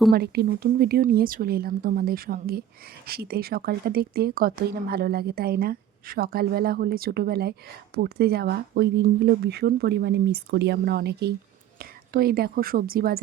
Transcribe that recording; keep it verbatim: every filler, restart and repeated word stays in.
তোমার একটি নতুন ভিডিও নিয়ে চলে এলাম তোমাদের সঙ্গে। শীতের সকালটা দেখতে কতই না ভালো লাগে, তাই না? সকালবেলা হলে ছোটোবেলায় পড়তে যাওয়া ওই দিনগুলো ভীষণ পরিমাণে মিস করি আমরা অনেকেই। তো এই দেখো সবজি বাজার।